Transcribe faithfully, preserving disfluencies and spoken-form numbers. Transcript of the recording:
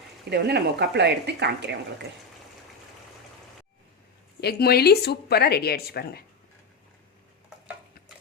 இதை வந்து நம்ம கப்பில் எடுத்து காமிக்கிறேன் உங்களுக்கு. எக் மொயிலி சூப்பராக ரெடி ஆகிடுச்சு பாருங்கள்.